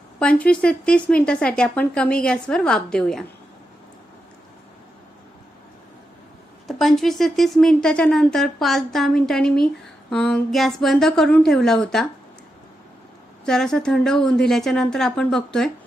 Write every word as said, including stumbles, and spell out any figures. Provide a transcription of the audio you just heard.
पंचवीस ते तीस मिनिटासाठी आपण कमी गॅसवर वाफ देऊया. तर पंचवीस ते तीस मिनिटाच्या नंतर पाच दहा मिनिटांनी मी गॅस बंद करून ठेवला होता. जरासा थंड होऊन दिल्याच्या नंतर आपण बघतोय.